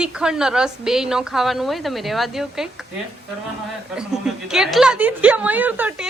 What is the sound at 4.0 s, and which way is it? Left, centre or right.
A woman's voice, centre.